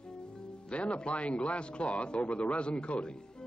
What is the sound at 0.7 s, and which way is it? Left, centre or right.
Speech, left.